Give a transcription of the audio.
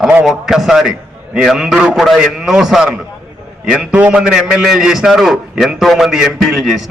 అమ్మ ఒక్కసారి మీ అందరూ కూడా ఎన్నోసార్లు ఎంతో మందిని ఎమ్మెల్యేలు చేసినారు, ఎంతో మంది ఎంపీలు చేసినారు.